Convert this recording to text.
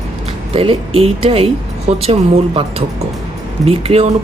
তাইলে এইটাই হচ্ছে মূল পার্থক্য। বিক্রিয়া অনুপাত।